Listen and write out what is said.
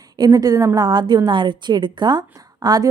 എന്നിട്ടിത് നമ്മൾ ആദ്യം ഒന്ന് അരച്ചെടുക്കുക. ആദ്യം.